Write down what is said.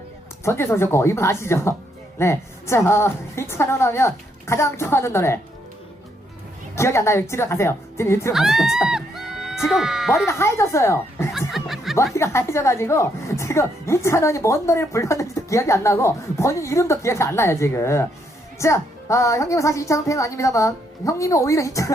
전주에서 오셨고, 이분 아시죠? 네. 자, 이찬원 하면 가장 좋아하는 노래. 기억이 안 나요. 뒤로 가세요. 지금 뒤로 가세요. 자, 지금 머리가 하얘졌어요. 머리가 하얘져가지고 지금 이찬원이 뭔 노래를 불렀는지도 기억이 안 나고 본인 이름도 기억이 안 나요, 지금. 자, 형님은 사실 이찬원 팬은 아닙니다만 형님이 오히려 이찬원